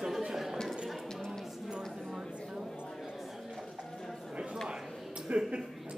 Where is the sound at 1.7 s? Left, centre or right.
Centre.